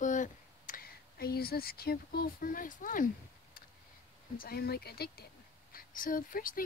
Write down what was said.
But I use this cubicle for my slime since I am like addicted. So the first thing